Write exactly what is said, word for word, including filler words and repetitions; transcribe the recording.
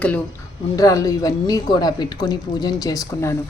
ఉండ్రాళ్ళు ఇవన్నీ కూడా పెట్టుకొని పూజను చేసుకున్నాను.